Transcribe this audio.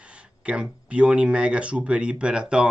Campioni mega super iper atomici.